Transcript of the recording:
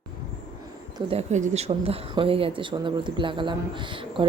তো দেখো এদিকে সন্ধ্যা হয়ে গেছে, সন্ধ্যা প্রদীপ লাগালাম ঘরে।